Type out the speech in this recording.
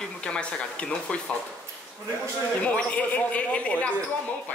No que é mais sagrado, que não foi falta. Irmão, ele abriu a mão, pai.